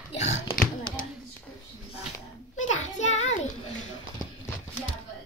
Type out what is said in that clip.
Oh my God. Mitä siellä oli?